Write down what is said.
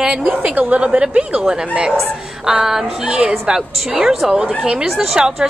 And we think a little bit of beagle in a mix. He is about 2 years old. He came into the shelter.